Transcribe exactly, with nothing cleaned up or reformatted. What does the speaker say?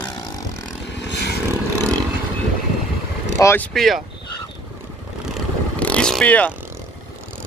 Ó, espia. Espia.